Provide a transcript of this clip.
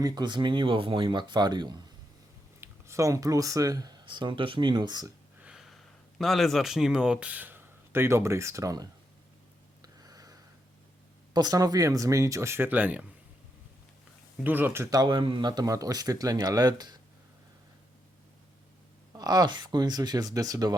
Filmiku zmieniło w moim akwarium. Są plusy, są też minusy. No ale zacznijmy od tej dobrej strony. Postanowiłem zmienić oświetlenie. Dużo czytałem na temat oświetlenia LED, aż w końcu się zdecydowałem.